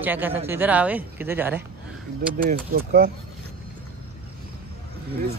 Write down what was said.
Check कर सकते हो। इधर आओ, किधर जा रहे हैं? इधर देख।